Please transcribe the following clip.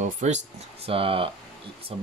So first, sa